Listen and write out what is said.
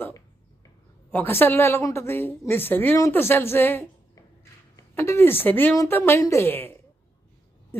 ఒక సెల్ ఎలాగుంటుంది? నీ శరీరం అంతా సెల్సే, అంటే నీ శరీరం అంతా మైండే.